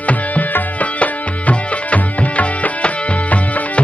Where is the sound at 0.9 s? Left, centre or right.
Left.